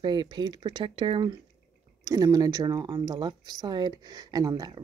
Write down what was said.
Page protector, and I'm going to journal on the left side and on that